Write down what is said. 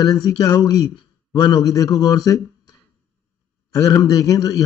Valency क्या होगी, 1 होगी। देखो गौर से, अगर हम देखें तो।